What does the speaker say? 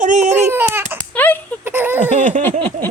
Aray, aray.